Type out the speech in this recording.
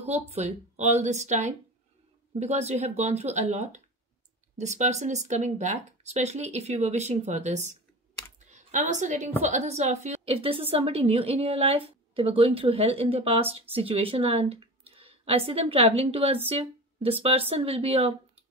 Hopeful all this time because you have gone through a lot. This person is coming back, especially if you were wishing for this. I'm also getting for others of you, if this is somebody new in your life, they were going through hell in their past situation and I see them traveling towards you. This person will be a